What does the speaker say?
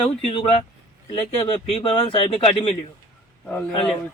એવું થયું છોકરા? એટલે કે હવે ફી ભરવાની સાહેબને કાઢી મેલ્યો. હાલે.